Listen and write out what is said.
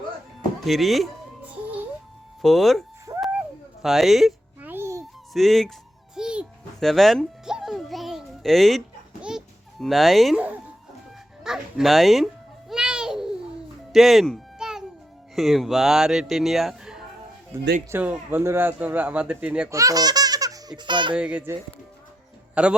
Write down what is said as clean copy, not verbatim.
3, 4, 5, 6, 7, 8, 9, 9, 10। বারে টেনিয়া, দেখছো বন্ধুরা তোমরা আমাদের টেনিয়া কত এক্সপার্ট হয়ে গেছে। আরো।